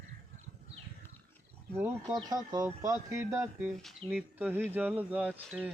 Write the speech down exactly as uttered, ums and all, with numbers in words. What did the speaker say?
বহু কথা কও পাখি ডাকে নিত্য হিজল গাছে।